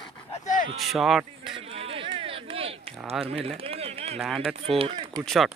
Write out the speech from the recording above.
Good shot, யாருமே இல்லை. Landed 4, good shot.